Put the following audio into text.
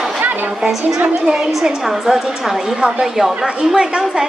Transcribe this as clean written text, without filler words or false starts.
感谢今天现场所有进场的1号队友。那因为刚才。